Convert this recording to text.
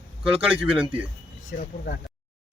कळकळीची विनंती आहे. शिरापूर घाट.